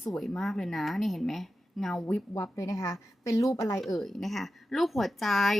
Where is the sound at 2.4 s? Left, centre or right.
Left.